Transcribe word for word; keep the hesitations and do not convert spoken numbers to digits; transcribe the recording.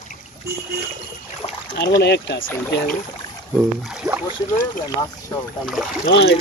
আর মনে হয় একটা আছে, দেখা যাবে। হুম। হ্যাঁ।